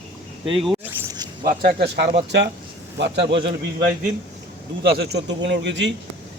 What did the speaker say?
এই গরু বাচ্চা একটা ষাঁড় বাচ্চা, বাচ্চার বয়স হলো 20-22 দিন, দুধ আছে 14-15 কেজি।